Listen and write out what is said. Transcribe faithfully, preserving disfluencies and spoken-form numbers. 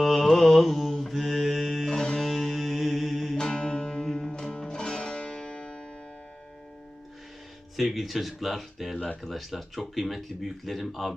Derim. Sevgili çocuklar, değerli arkadaşlar, çok kıymetli büyüklerim, abi.